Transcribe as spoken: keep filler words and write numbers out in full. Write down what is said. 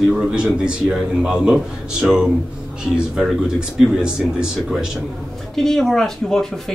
Eurovision this year in Malmo, so he is very good experience in this uh, question. Did he ever ask you what your